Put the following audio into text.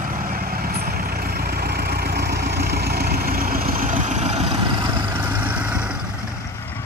(no speech)